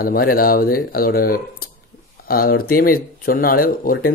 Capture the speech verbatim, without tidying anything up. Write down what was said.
அந்த மாதிரி ஏதாவது அதோட அதோட தீமை சொன்னாலே ஒரு டைம்.